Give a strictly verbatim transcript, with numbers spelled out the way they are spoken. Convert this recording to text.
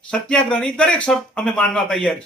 સત્યાગ્રહની દરેક શરત અમે માનવા તૈયાર છીએ.